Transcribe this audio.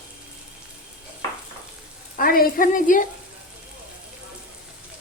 আর এখানে যে